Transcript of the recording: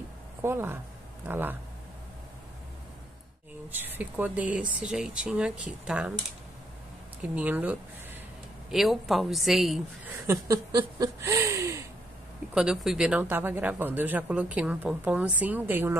Colar, olha lá. Gente, ficou desse jeitinho aqui, tá? Que lindo. Eu pausei. E quando eu fui ver, não tava gravando. Eu já coloquei um pomponzinho, dei um